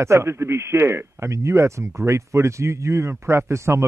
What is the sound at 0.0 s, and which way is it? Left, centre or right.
Speech, right.